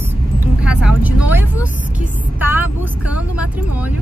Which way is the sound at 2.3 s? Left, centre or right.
Centre.